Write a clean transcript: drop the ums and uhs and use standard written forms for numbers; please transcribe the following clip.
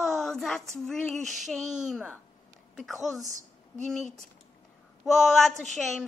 Oh, that's really a shame. Because you need to... Well, that's a shame.